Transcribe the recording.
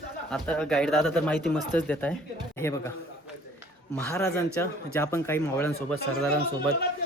आता गाईड दादा तर माहिती मस्तच देत आहे. हे बघा, महाराजांच्या ज्या पण काही मावळ्यांसोबत, सरदारांसोबत.